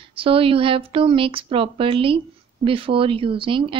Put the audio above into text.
So you have to mix properly before using.